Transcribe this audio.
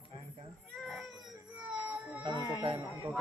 Tamo ko kai no.